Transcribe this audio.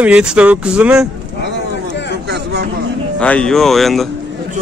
Yettita ho'kiznimi? Sumkasi bormi? Ha, yo'q endi.